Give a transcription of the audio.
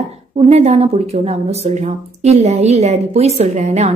உன்னைதானே பிடிக்கும்னு அவனும் சொல்றான். இல்ல இல்ல நீ போய் சொல்றேன்னு.